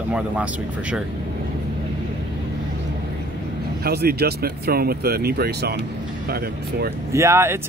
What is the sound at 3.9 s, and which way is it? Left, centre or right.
Speech, right.